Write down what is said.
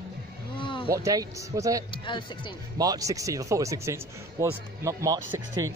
What date was it? The 16th. March 16th. I thought it was 16th. Was not March 16th.